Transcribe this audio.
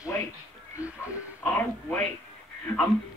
Wait. Oh, wait. I'm.